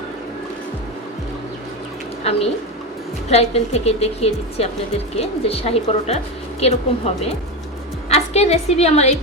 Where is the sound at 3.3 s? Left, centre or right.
Left.